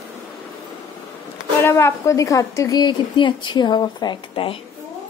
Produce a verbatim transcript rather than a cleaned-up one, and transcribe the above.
और अब आपको दिखाती हूँ कि ये कितनी अच्छी हवा फेंकता है।